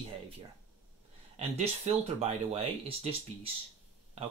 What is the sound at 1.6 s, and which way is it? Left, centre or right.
Speech, centre.